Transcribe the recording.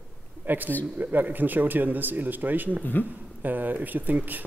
Actually, I can show it here in this illustration. Mm-hmm. If you think